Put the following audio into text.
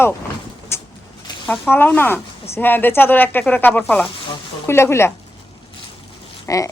হ্যাঁ ফালাও না। হ্যাঁ দে চাদর একটা করে কাপড় ফালা, খুলা খুলা। হ্যাঁ।